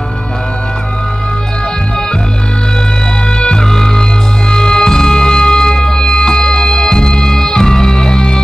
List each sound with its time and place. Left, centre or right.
3.3 s music: left
3.6 s music: centre